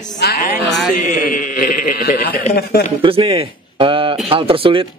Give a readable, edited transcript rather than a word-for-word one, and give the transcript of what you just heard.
Asik. Terus nih, hal tersulit.